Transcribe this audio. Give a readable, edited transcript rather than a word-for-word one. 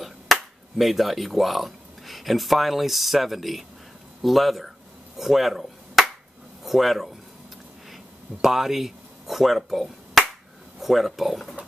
Me da igual. And finally, 70. Leather, cuero, cuero. Body, cuerpo, cuerpo.